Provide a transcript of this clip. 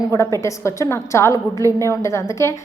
కూడా పెట్టేసుకోవచ్చు. నాకు చాలా గుడ్లు ఇన్నే ఉండేది, అందుకే.